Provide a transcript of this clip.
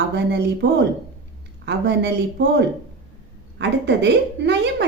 அவனலி போல், அவனலி போல். அடுத்தது நயம்.